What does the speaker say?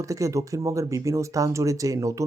থেকে দক্ষিণবঙ্গের বিভিন্ন স্থান জুড়ে যে নতুন